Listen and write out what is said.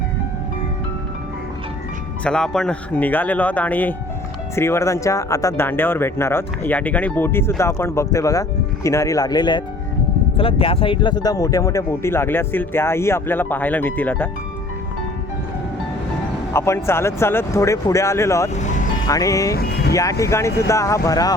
चला, आपण निघालेलो आहोत आणि श्रीवर्धनच्या आता दांड्यावर भेटणार आहोत. या ठिकाणी बोटीसुद्धा आपण बघतोय बघा, किनारी लागलेल्या आहेत. चला, त्या साईडला सुद्धा मोठ्या मोठ्या बोटी लागल्या असतील, त्याही आपल्याला पाहायला मिळतील. आता आपण चालत चालत थोडे पुढे आलेलो आहोत आणि या ठिकाणी सुद्धा हा भराव.